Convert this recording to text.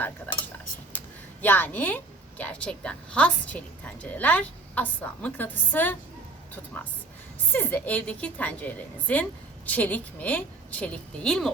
Arkadaşlar. Yani gerçekten has çelik tencereler asla mıknatısı tutmaz. Siz de evdeki tencerelerinizin çelik mi, çelik değil mi?